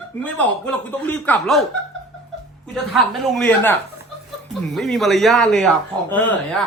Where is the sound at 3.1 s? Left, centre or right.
Centre.